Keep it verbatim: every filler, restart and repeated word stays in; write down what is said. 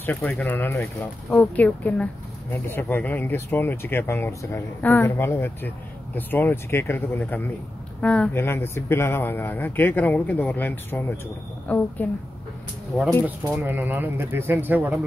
Step வைக்கணும்னாலும் வைக்கலாம். Okay ஓகேண்ணா. ரெண்டு ஸ்டெப் வைக்கலாம். இங்கே ஸ்டோன் வச்சு கேட்பாங்க ஒரு சிலர். பெரும்பாலும் வச்சு இந்த ஸ்டோன் வச்சு கேட்கறது கொஞ்சம் கம்மி. எல்லாம் இந்த சிம்பிளாக தான் வாங்குறாங்க. கேட்குறவங்களுக்கு இந்த ஒரு லைன் ஸ்டோன் வச்சு கொடுப்போம். ஓகேண்ணா. உடம்புல ஸ்டோன் வேணும்னாலும் இந்த டிசைன்ஸே உடம்புல.